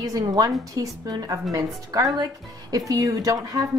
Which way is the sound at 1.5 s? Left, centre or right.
Right.